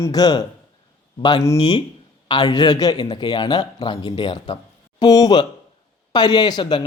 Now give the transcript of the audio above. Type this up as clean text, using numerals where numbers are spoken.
ഭംഗി, അഴക് എന്നൊക്കെയാണ് റങ്കിന്റെ അർത്ഥം. പൂവ്. പര്യായ ശബ്ദങ്ങൾ.